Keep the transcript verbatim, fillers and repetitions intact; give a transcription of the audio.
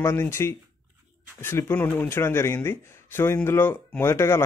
సంబంధించి స్లిప్ను ఉంచడం జరిగింది. సో ఇందులో మొదటగా.